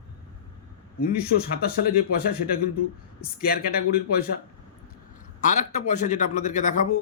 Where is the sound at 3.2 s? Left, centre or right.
Left.